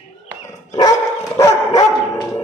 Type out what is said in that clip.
(no speech)